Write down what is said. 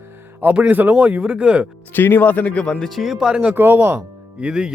அப்படின்னு சொல்லவும் இவருக்கு ஸ்ரீனிவாசனுக்கு வந்துச்சு பாருங்க கோவம். இது.